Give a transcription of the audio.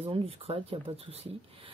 Du scratch, il n'y a pas de souci.